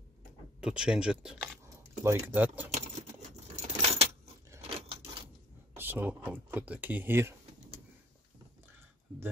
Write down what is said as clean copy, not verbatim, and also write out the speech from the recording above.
To change it like that. So I will put the key here.